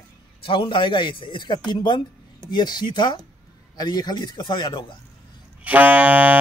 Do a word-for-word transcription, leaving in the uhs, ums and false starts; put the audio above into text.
Sound आएगा ऐसे। इसका तीन बंद, ये सी था और ये खाली इसका साथ ऐड होगा।